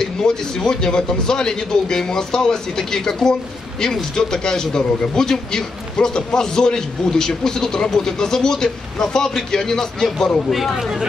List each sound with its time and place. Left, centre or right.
0.0 s a man's voice: centre
10.5 s speech: centre